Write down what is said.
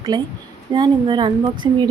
മക്കളെ, ഞാൻ ഇന്നൊരു അൺബോക്സിങ് വീഡിയോ.